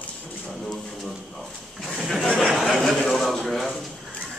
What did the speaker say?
I knew it from the, no. I didn't know that was gonna happen.